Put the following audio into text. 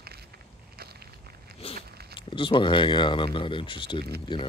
I just want to hang out. I'm not interested in,